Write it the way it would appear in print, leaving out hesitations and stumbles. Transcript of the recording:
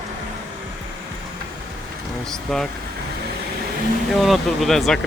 Ось так. І воно тут буде закрите.